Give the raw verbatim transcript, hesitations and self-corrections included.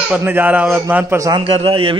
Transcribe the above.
पढ़ने जा रहा है और अदनान परेशान कर रहा है, ये भी।